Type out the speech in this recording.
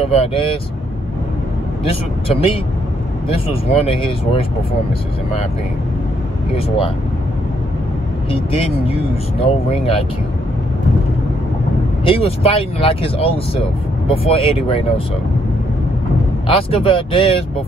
Valdez, this to me, this was one of his worst performances, in my opinion. Here's why. He didn't use no ring IQ. He was fighting like his old self before Eddie Reynoso. Oscar Valdez